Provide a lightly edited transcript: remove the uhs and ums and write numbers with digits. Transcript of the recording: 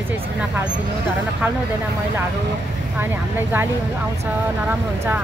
चाहिँ यसरी नफालिदिनु, धरानमा फाल्नु हुँदैन मैलाहरू, अनि हामीलाई गाली आउँछ, नराम्रो हुन्छ।